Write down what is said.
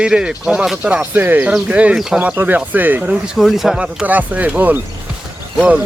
রে, ক্ষমা তো তোর আছে। এই ক্ষমা তবে আছে। স্যার, আমি কিছু করিনি স্যার। ক্ষমা তো তোর আছে, বল বল।